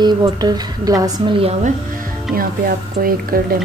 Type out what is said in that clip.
ये water glass में लिया हुआ है, यहाँ पे आपको एक डेमो।